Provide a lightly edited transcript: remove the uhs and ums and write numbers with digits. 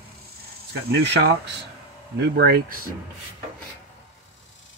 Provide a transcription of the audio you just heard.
It's got new shocks, new brakes.